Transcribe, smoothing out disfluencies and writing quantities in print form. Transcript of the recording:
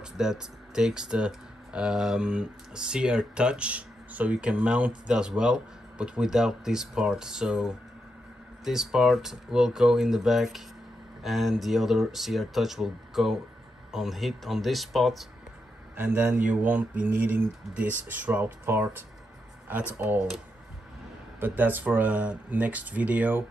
That takes the CRTouch, so you can mount it as well, but without this part. So this part will go in the back and the other CRTouch will go on hit on this spot, and then you won't be needing this shroud part at all. But that's for a next video.